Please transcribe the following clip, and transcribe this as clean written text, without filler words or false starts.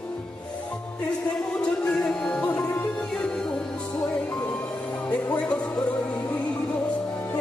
Desde mucho tiempo repitiendo un sueño de juegos prohibidos.